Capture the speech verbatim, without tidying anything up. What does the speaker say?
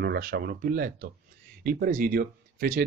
Non lasciavano più letto. Il presidio fece.